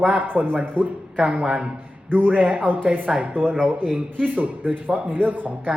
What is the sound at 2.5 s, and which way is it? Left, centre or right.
Speech, right.